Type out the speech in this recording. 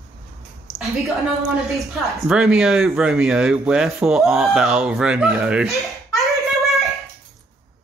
Have you got another one of these packs? Romeo, Romeo, wherefore art thou, Romeo? I don't know where it...